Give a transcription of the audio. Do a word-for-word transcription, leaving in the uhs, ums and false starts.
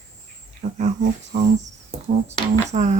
แล้วก็หกสองหกสองสาม